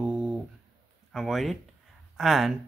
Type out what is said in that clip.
avoid it. And